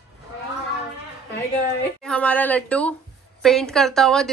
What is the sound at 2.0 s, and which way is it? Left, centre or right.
A woman's voice, centre.